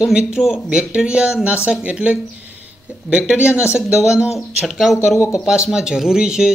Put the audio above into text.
તો મિત્રો, બેક્ટેરિયા નાશક એટલે બેક્ટેરિયા નાશક દવાનો છંટકાવ કરવો કપાસમાં જરૂરી છે.